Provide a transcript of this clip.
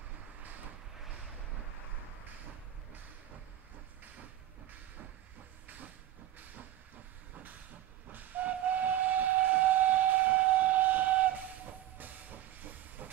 (no speech)